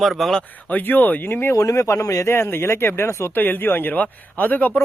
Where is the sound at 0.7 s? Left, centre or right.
Left.